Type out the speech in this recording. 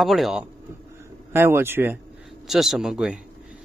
不了。哎，我去，这什么鬼？